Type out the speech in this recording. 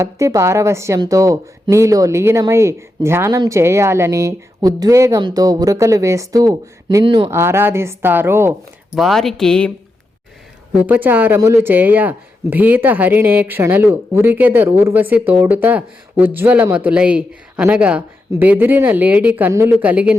భక్తి పారవశ్యంతో నీలో లీనమై ధ్యానం చేయాలని ఉద్వేగంతో ఉరకలు వేస్తూ నిన్ను ఆరాధిస్తారో వారికి ఉపచారములు చేయ భీత హరిణేక్షణలు ఉరికెదరూర్వశి తోడుత ఉజ్వలమతులై, అనగా బెదిరిన లేడి కన్నులు కలిగిన.